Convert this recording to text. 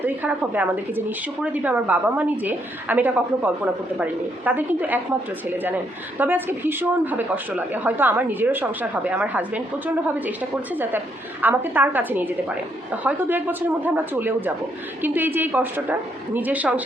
এতই খারাপ হবে, আমাদেরকে যে নিঃস্ব করে দিবে আমার বাবা মা নিজে, আমি এটা কখনো কল্পনা করতে পারিনি। তাদের কিন্তু একমাত্র ছেলে, জানেন। তবে আজকে ভীষণভাবে কষ্ট লাগে। হয়তো আমার নিজেরও সংসার হবে, আমার হাজব্যান্ড প্রচণ্ডভাবে চেষ্টা করছে যাতে আমাকে তার কাছে নিয়ে যেতে পারে। হয়তো 2-1 বছরের মধ্যে আমরা চলেও যাব, কিন্তু এই যে এই কষ্টটা, নিজের সংসার।